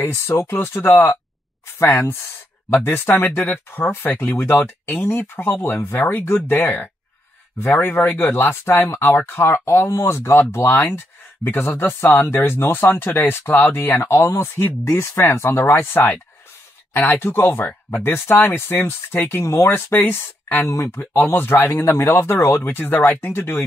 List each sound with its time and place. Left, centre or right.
0.0 s speech: left
19.4 s speech: left
19.7 s speech: left